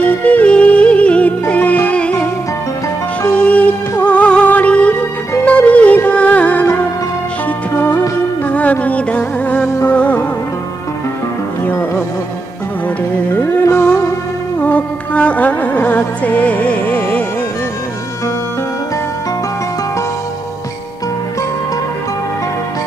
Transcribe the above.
て一人涙の一人涙の夜の風。